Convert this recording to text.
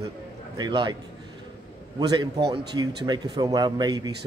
That they like. Was it important to you to make a film where maybe